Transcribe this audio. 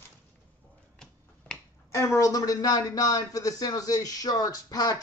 Emerald number to 99 for the San Jose Sharks, Patrick.